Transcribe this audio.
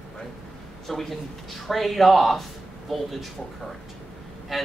Right? So we can trade off voltage for current. And